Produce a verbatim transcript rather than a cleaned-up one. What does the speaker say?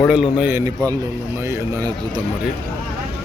కోడలు ఉన్నాయి, ఎన్ని పాలు ఉన్నాయి, ఏందనేది చూద్దాం మరి.